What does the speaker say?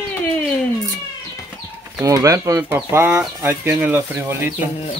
Como ven, pues mi papá ahí tiene los frijolitos.